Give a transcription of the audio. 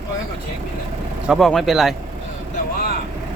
ก็ให้เขาเช็คนี่แหละ เขาบอกไม่เป็นไร เออแต่ว่า